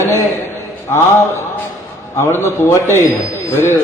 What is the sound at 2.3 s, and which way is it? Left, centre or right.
Speech, left.